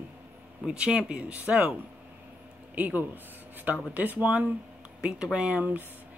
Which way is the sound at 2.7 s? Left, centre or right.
Right.